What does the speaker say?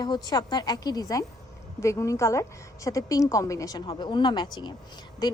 হচ্ছে আপনার একই ডিজাইন, বেগুনি কালার সাথে পিঙ্ক কম্বিনেশন হবে ওড়না ম্যাচিংয়ে। দেন।